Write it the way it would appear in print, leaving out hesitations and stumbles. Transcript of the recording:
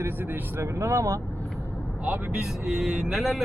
Değiştirebilirler ama Abi biz nelerle